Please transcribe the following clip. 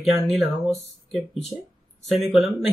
ज्ञान नहीं लगाऊंगा, उसके पीछे सेमीकोलन नहीं।